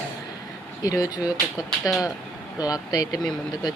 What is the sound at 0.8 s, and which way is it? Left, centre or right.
Speech, left.